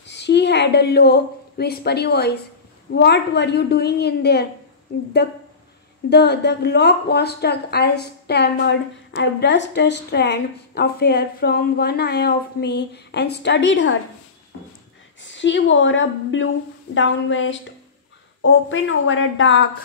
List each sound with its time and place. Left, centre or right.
0.0 s a woman's voice: left
15.2 s a woman's voice: left